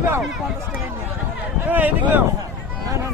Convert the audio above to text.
এদিকে।